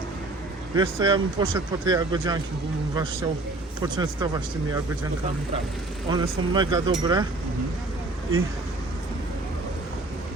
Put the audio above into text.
Wiesz co, ja bym poszedł po te jagodzianki, bo bym was chciał poczęstować tymi jagodziankami. One są mega dobre. I